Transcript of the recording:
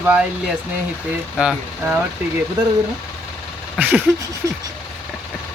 ಬಾಲ್ಯ ಸ್ನೇಹಿತೆ. ಒಟ್ಟಿಗೆ ಪುದರ್.